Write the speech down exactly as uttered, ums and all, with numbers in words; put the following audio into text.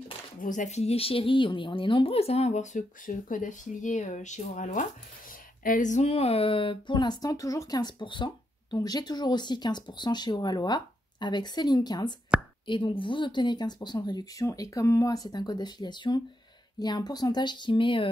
Vos affiliés chéris, on est, on est nombreuses hein, à avoir ce, ce code affilié euh, chez Oraloa. Elles ont euh, pour l'instant toujours quinze pour cent. Donc j'ai toujours aussi quinze pour cent chez Oraloa avec Céline quinze. Et donc vous obtenez quinze pour cent de réduction. Et comme moi, c'est un code d'affiliation, il y a un pourcentage qui m'est